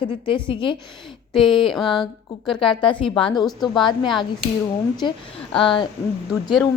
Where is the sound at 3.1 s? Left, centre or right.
Centre.